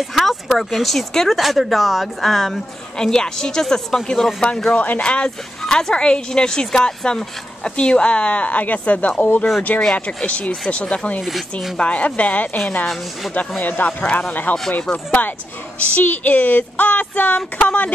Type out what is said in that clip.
Housebroken. She's good with other dogs, and yeah, she's just a spunky little fun girl. And as her age, you know, she's got a few, I guess, the older geriatric issues, so she'll definitely need to be seen by a vet, and we'll definitely adopt her out on a health waiver. But she is awesome. Come on.